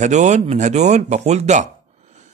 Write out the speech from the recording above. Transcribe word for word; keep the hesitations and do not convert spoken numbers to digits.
هدول من هدول بقول da.